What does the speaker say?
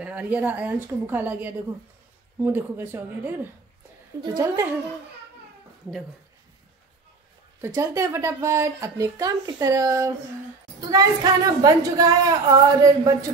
और ये रहा अयांश को बुखार आ गया, देखो मुंह देखो कैसे हो गया, देख रहे। तो चलते हैं, देखो तो चलते हैं फटाफट अपने काम की तरफ। तो गाइस खाना बन चुका है और बन चुका।